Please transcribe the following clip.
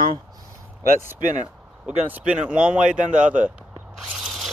Let's spin it. We're gonna spin it one way then the other.